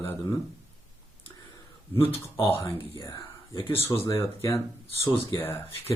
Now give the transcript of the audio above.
Bo'ladimi? Nutq ohangiga yoki so'zlayotgan so'zga, fikr.